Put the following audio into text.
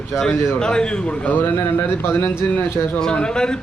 Arrange ചെയ്ത് കൊടുക്കാം. Arrange ചെയ്ത് കൊടുക്കാം. അതുപോലെ തന്നെ 2015-ന് ശേഷമുള്ള 2000.